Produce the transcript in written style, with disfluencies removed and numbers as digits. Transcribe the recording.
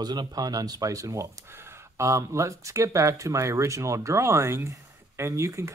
Wasn't a pun on Spice and Wolf. Let's get back to my original drawing, and you can